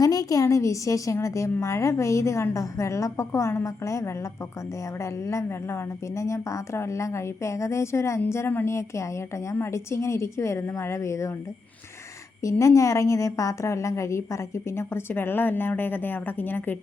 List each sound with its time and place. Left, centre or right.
0.0 s a sound: left
0.4 s a woman's voice: left
5.2 s a woman's voice: left
12.4 s a woman's voice: left
15.1 s a woman's voice: left